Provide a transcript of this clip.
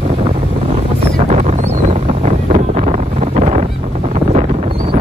(no speech)